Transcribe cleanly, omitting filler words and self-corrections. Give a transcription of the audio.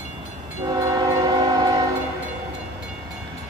(no speech)